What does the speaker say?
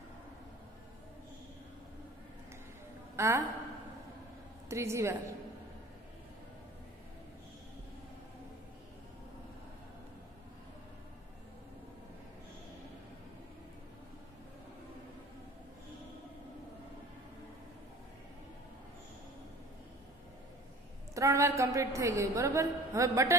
આ ત્રીજી વાર. ત્રણ વાર કમ્પ્લીટ થઈ ગયું, બરોબર? હવે બટન.